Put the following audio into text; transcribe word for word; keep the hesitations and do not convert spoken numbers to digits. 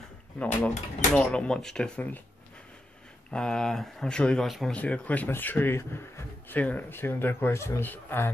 Not a lot, not a lot much difference. Uh, I'm sure you guys want to see the Christmas tree, see, see the decorations, and.